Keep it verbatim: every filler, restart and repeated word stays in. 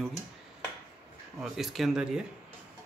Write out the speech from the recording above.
होगी और इसके अंदर ये।